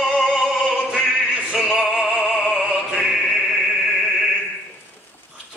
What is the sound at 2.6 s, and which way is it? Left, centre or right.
Opera, centre.